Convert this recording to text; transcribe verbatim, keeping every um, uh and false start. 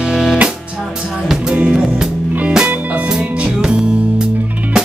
Time, time, baby. I think you.